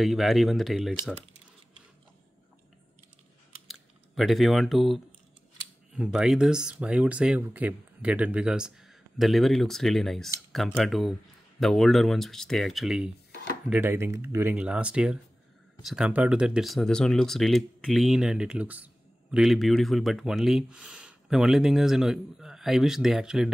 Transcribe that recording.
where even the tail lights are. But if you want to buy this, I would say okay, get it, because the livery looks really nice compared to the older ones which they actually did, I think, during last year. So compared to that, this one looks really clean and it looks really beautiful. But my only thing is, I wish they actually